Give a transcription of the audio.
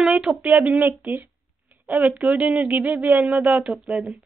Elmayı toplayabilmektir. Evet, gördüğünüz gibi bir elma daha topladım.